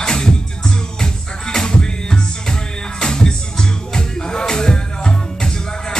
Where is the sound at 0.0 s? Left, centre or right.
Left.